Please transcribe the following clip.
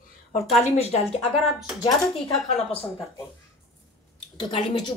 और काली मिर्च डाल के, अगर आप ज़्यादा तीखा खाना पसंद करते हैं तो काली मिर्च।